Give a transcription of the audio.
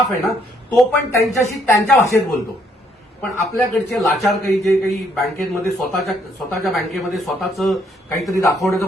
आहे ना, तो पण त्यांच्याशी त्यांच्या भाषेत बोलतो. पण आपल्याकडचे लाचार काही जे काही बँकेमध्ये स्वतःच्या स्वतःच्या बँकेमध्ये स्वतःचं काहीतरी दाखवण्याचा.